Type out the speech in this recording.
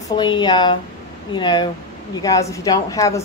Hopefully, you know, you guys, if you don't have a